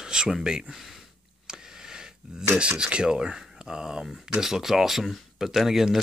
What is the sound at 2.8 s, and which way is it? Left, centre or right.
Speech, centre.